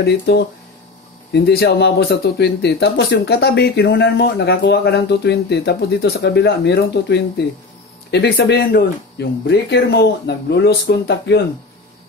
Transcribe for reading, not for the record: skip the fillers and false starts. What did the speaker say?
Dito, hindi siya umabot sa 220. Tapos yung katabi, kinunan mo, nakakuha ka ng 220. Tapos dito sa kabila, merong 220. Ibig sabihin doon, yung breaker mo, naglo-lose contact yun.